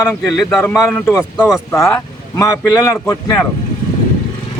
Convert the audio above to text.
వెళ్ళి ధర్మారం నుండి వస్తా వస్తా మా పిల్లల్ని ఆడ కొట్టినారు.